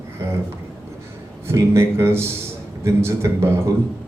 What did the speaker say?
Filmmakers Dinjith and Bahul.